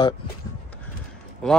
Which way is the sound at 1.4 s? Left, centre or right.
Centre.